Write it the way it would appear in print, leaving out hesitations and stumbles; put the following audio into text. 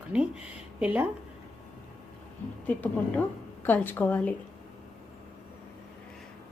ఇలా తిప్పుకుంటూ కాల్చుకోవాలి.